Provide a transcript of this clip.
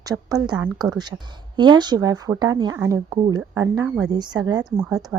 चप्पल दान करू शकता. याशिवाय फुटाणे आणि गूळ अन्नामध्ये सगळ्यात महत्त्वाचं.